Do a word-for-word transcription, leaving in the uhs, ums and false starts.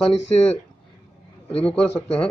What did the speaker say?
आसानी से रिमूव कर सकते हैं।